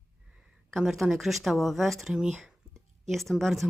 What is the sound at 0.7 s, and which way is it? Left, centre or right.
Speech, centre.